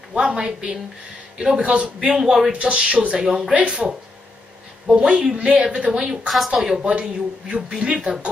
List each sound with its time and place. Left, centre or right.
0.1 s speech: right
4.9 s speech: right
6.2 s speech: centre
6.5 s speech: centre
6.9 s speech: right